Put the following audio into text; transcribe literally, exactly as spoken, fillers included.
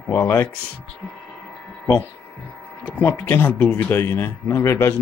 O Alex. Bom, tô com uma pequena dúvida aí, né? Na verdade